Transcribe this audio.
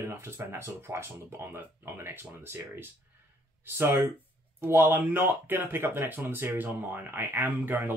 Enough to spend that sort of price on the next one in the series. So while I'm not going to pick up the next one in the series online, I am going to